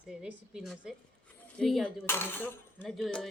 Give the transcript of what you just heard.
છે, રેસીપીનો છે. જોઈ આવજો બધા મિત્રો, ન જોયો.